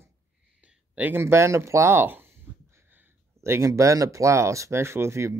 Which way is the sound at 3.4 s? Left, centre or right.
Right.